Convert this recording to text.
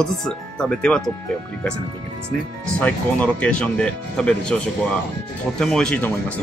ずつ食べては取ってを繰り返さないといけないですね。最高のロケーションで食べる朝食はとても美味しいと思います。